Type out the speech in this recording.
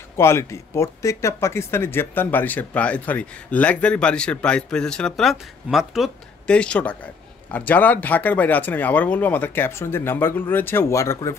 Quality. প্রত্যেকটা Pakistani জেপতান বারিশের price, sorry luxury বারিশের price পেয়ে যাচ্ছেন আপনারা মাত্র 2300 টাকায়। আর যারা ঢাকার বাইরে আছেন, আমি আবার বলবো, আমাদের ক্যাপশন যে নাম্বারগুলো রয়েছে অর্ডার করে।